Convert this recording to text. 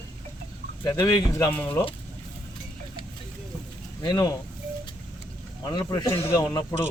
పెదవేగి గ్రామంలో నేను మండల ప్రెసిడెంట్గా ఉన్నప్పుడు.